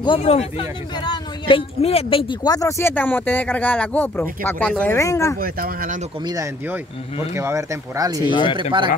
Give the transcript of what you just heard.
GoPro. Mire, 24/7 vamos a tener cargada la GoPro. Para cuando se venga. Pues estaban jalando comida en hoy, porque va a haber temporal y ellos se preparan.